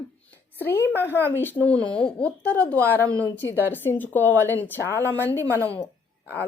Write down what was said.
శ్రీ మహావిష్ణువును ఉత్తర ద్వారం నుంచి దర్శించుకోవాలని చాలామంది మనం.